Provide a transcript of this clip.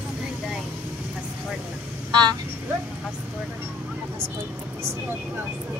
Passport na. Ah, Passport. Passport. Passport.